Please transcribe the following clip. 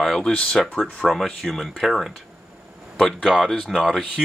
Child is separate from a human parent. But God is not a human.